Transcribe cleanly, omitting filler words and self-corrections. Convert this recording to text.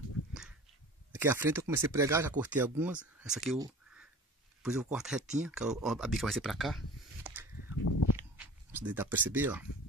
Aqui à frente eu comecei a pregar, já cortei algumas. Essa aqui depois eu corto retinha, que a bica vai ser pra cá. Dá pra perceber, ó.